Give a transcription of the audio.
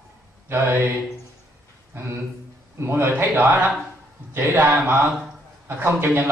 Rồi mọi người thấy rõ đó, chỉ ra mà không chịu nhận.